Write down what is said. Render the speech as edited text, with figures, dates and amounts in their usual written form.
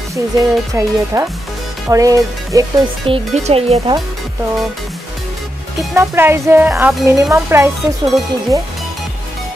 चीज़ें चाहिए था और एक तो स्टिक भी चाहिए था। तो कितना प्राइस है? आप मिनिमम प्राइस से शुरू कीजिए।